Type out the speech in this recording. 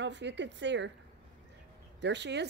Know if you could see her. There she is.